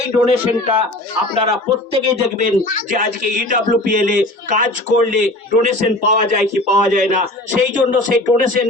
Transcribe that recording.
এই ডোনেশনটা আপনারা প্রত্যেকেই দেখবেন যে আজকে EWPL এ কাজ করলে ডোনেশন পাওয়া যায় কি পাওয়া যায় না, সেই জন্য সেই ডোনেশন।